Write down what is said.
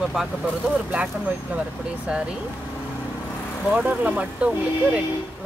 இப்போ பார்க்க போகிறது ஒரு பிளாக் அண்ட் ஒயிட்டில் வரக்கூடிய சாரீ. பார்டரில் மட்டும் உங்களுக்கு ரெட்.